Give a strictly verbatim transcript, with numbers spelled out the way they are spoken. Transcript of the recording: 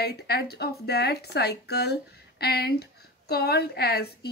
Right edge of that cycle and called as.